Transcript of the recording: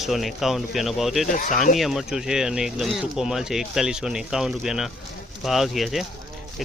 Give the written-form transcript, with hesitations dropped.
151 રૂપિયાનો ભાવ થયો છે. સાનિયા મરચું છે અને એકદમ સૂકો માલ છે. 4151 રૂપિયાના ભાવ થયા છે.